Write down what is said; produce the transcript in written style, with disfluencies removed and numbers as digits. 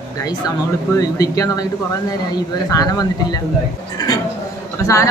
Guys, നമ്മളിപ്പോൾ ഇവിടെ ഇരിക്കാൻ തുടങ്ങിയിട്ട് കുറേ നേരമായി, ഇതുവരെ സാധനം വന്നിട്ടില്ല. അപ്പോൾ സാധനം.